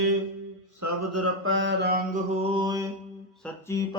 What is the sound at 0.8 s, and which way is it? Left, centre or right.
Mantra, right.